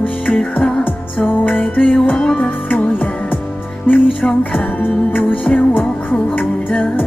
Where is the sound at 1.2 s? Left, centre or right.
Left.